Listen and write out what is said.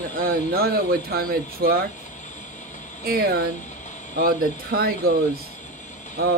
Another retirement truck, and the Tigers.